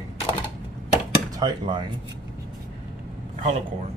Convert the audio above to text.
Tight line, hollow core.